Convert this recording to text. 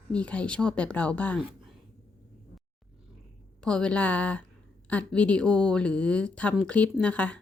มีใครชอบแบบเราบ้าง พอเวลาอัดวิดีโอหรือทำคลิปนะคะ